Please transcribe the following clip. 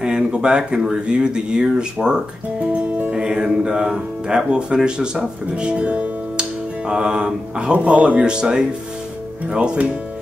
And go back and review the year's work, and that will finish us up for this year. I hope all of you are safe, healthy.